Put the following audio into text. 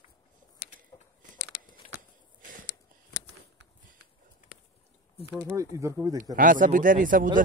थोड़ा थोड़ा इधर को भी देखते हैं। हाँ, सब इधर ही, सब उधर।